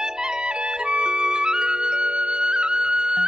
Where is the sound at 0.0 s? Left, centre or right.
Right.